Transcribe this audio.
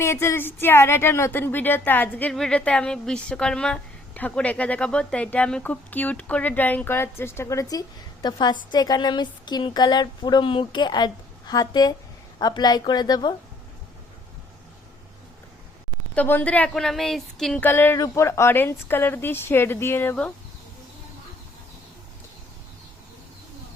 নিয়ে চলে এসেছি আর একটা নতুন ভিডিও। তো আজকের ভিডিওতে আমি বিশ্বকর্মা ঠাকুর এঁকে দেখাবো। তো এটা আমি খুব কিউট করে ড্রয়িং করার চেষ্টা করেছি। তো ফার্স্টে এখানে আমি স্কিন কালার পুরো মুখে আর হাতে অ্যাপ্লাই করে দেব। তো বন্ধুরা, এখন আমি এই স্কিন কালারের উপর অরেঞ্জ কালার দিয়ে শেড দিয়ে নেব।